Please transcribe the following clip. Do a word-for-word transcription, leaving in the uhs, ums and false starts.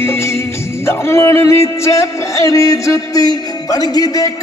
दामन नीचे पैरी जुत्ती बन गई देख।